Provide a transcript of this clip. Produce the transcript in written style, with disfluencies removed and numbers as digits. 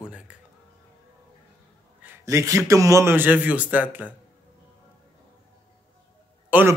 Conakry. L'équipe que moi-même j'ai vue au stade, là. On ne